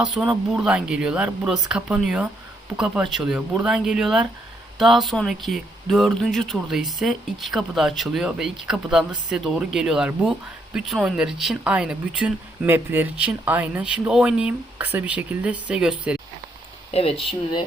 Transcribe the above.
Sonra buradan geliyorlar. Burası kapanıyor. Bu kapı açılıyor. Buradan geliyorlar. Daha sonraki dördüncü turda ise iki kapı da açılıyor ve iki kapıdan da size doğru geliyorlar. Bu bütün oyunlar için aynı. Bütün mapler için aynı. Şimdi oynayayım, kısa bir şekilde size göstereyim. Evet, şimdi.